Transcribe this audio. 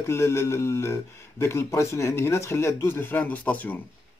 داك ال pression اللي عندي هنا تخليها دوز ال frein de stationnement.